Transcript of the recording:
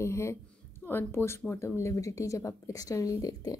हैं on postmortem lividity जब आप एक्सटर्नली देखते हैं।